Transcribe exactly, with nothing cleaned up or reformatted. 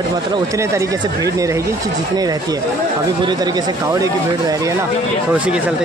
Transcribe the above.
मतलब उतने तरीके से भीड़ नहीं रहेगी कि जितनी रहती है। अभी पूरी तरीके से कावड़े की भीड़ रह रही है ना, तो उसी के चलते।